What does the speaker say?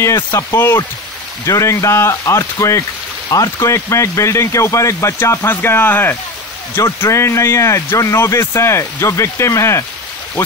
Support during the earthquake. Earthquake में एक building के ऊपर एक बच्चा फंस गया है जो ट्रेन नहीं है, जो नोविस है, जो विक्टिम है।